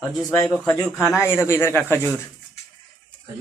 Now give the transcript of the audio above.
और जिस भाई को खजूर खाना है, ये देखो इधर का खजूर।